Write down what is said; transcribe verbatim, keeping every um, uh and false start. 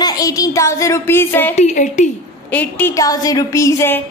Eighteen thousand rupees है, Eighty eighty eighty thousand rupees है।